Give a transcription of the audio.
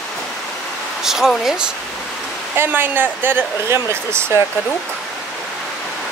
Schoon is. En mijn derde remlicht is caduc.